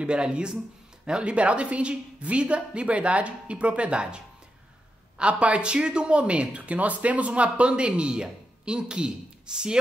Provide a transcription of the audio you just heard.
Liberalismo, né? O liberal defende vida, liberdade e propriedade. A partir do momento que nós temos uma pandemia em que, se